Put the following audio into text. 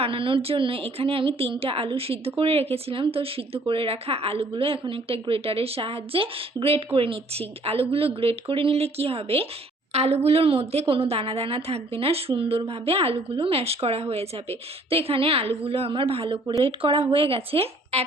বানানোর জন্য এখানে আমি 3টা আলু সিদ্ধ করে রেখেছিলাম। তো সিদ্ধ করে রাখা আলুগুলো এখন একটা গ্রেটারের সাহায্যে গ্রেট করে নিচ্ছি। আলুগুলো গ্রেট করে নিলে কি হবে, আলুগুলোর মধ্যে কোনো দানা দানা থাকবে না, সুন্দরভাবে আলুগুলো ম্যাশ করা হয়ে যাবে। তো এখানে আলুগুলো আমার ভালো করে গ্রেট করা হয়ে গেছে।